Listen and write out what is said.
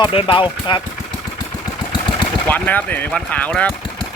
อบเดินเบานะครับ ควันนะครับนี่ควันขาวนะครับ